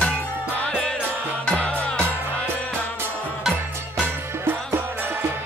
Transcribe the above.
Hare Rama, Hare Rama, Rama Rama.